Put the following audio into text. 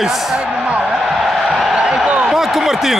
Paco Martinez.